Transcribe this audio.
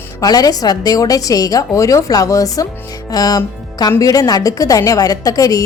വളരെ ശ്രദ്ധയോടെ ചെയ്യുക. ഓരോ ഫ്ലവേഴ്സും കമ്പിയുടെ നടുക്ക് തന്നെ വരത്തക്ക.